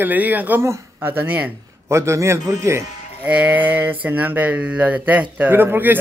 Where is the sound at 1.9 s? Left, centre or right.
Right.